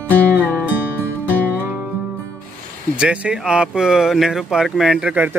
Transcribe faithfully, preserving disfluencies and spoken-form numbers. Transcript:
जैसे आप नेहरू पार्क में एंटर करते